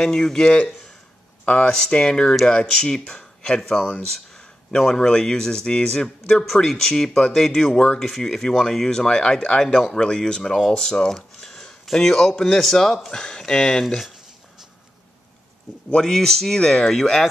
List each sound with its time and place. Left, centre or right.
0.0 s speech: centre
2.9 s speech: centre
8.0 s speech: centre
15.9 s speech: centre